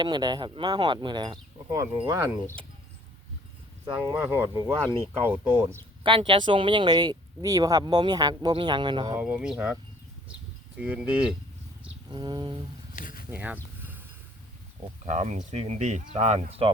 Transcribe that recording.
มื้อใดครับ มาฮอดมื้อใดครับ มาฮอดมื้อวานนี่ สั่งมาฮอดมื้อวานนี่เก้าต้น การจัดส่งเป็นจั่งใด ดีบ่ครับ บ่มีหัก บ่มีหยังแม่นบ่ครับ บ่มีหัก ซื่นดี นี่ครับ กกขามนี่ซื่นดี ตาลชอบ